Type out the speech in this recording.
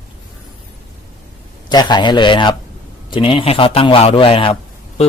แก้ไขให้เลยนะครับ ทีนี้ให้เขาตั้งวาล์วด้วยนะครับปึ๊บ